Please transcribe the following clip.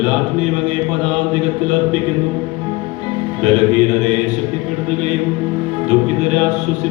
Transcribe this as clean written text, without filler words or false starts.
എല്ലാറ്റിനെയും അങ്ങേ പദാന്തികത്തിൽ അർപ്പിക്കുന്നു. ബലഹീനരെ ശക്തിപ്പെടുത്തുകയും ദുഃഖിതരെ.